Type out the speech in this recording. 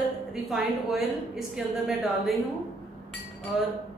Refined oil इसके अंदर मैं डाल रही हूँ और।